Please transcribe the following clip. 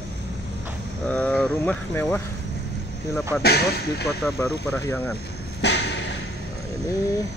Rumah mewah Nila Padmi House di Kota Baru Parahyangan. Nah, ini.